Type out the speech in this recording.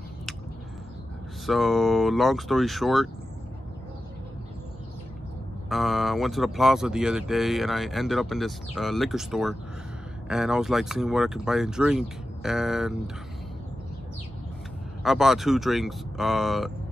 So long story short, I went to the plaza the other day and I ended up in this liquor store, and I was like seeing what I could buy and drink, and I bought two drinks.